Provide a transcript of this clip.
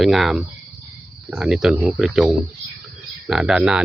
วยงาม นี่ต้นหูกระจง นะด้านหน้า